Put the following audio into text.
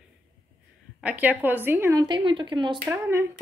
Aqui a cozinha, não tem muito o que mostrar, né?